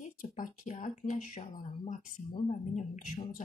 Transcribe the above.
Deyir ki, Bakıya günəş şüalarının maksimum və minimum düşümü olacaq.